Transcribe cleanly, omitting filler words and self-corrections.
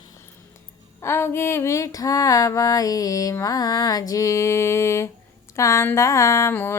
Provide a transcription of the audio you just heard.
अवघी विठाबाई माझी कांदा.